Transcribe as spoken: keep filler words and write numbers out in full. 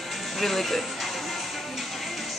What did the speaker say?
Really good.